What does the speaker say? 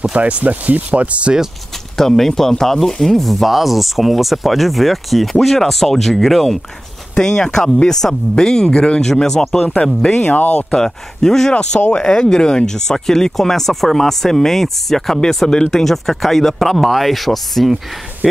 Tá? Esse daqui pode ser também plantado em vasos, como você pode ver aqui. O girassol de grão tem a cabeça bem grande mesmo, a planta é bem alta e o girassol é grande, só que ele começa a formar sementes e a cabeça dele tende a ficar caída para baixo assim.